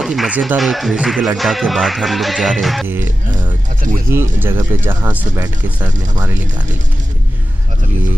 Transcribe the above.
ही मज़ेदार एक म्यूज़िकल अड्डा के बाद हम लोग जा रहे थे वही जगह पे जहाँ से बैठ के सर ने हमारे लिए गाने लिखे थे। ये।